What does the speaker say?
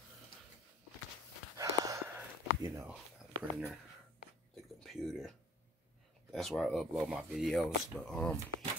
You know, the printer, the computer. That's where I upload my videos. But